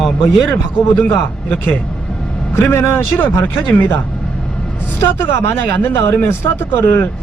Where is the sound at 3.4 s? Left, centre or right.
Left.